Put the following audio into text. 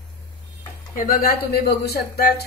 हे बघा, तुम्ही बघू शकता.